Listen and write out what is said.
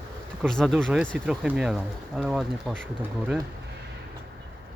Tylko że za dużo jest i trochę mielą, ale ładnie poszły do góry.